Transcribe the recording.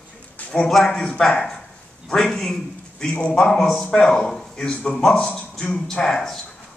For Black is Back, breaking the Obama spell is the must-do task.